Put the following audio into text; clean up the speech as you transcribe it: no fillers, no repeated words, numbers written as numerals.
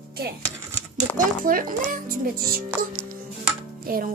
이렇게 목공풀 어머야 준비해주시고, 네, 이런.